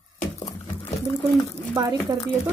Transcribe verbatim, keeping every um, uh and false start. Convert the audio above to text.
बिल्कुल बारीक कर दिए तो।